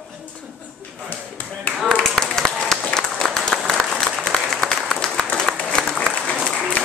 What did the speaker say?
All right.